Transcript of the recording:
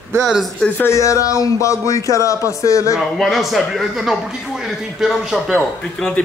Velho, isso aí era um bagulho que era pra ser legal. Não, o Aran sabe. Não, por que que ele tem pena no chapéu? Porque ontem.